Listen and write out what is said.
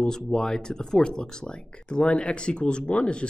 Y to the fourth looks like. The line x equals 1 is just